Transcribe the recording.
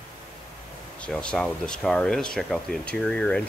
See how solid this car is. Check out the interior,